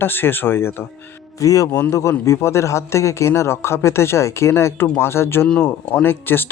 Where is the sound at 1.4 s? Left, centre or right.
Left.